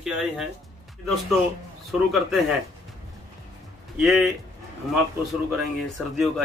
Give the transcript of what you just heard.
के आए हैं। दोस्तों शुरू करते हैं, ये हम आपको शुरू करेंगे सर्दियों का।